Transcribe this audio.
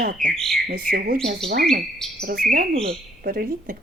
Ми сьогодні з вами розглянули перелітник.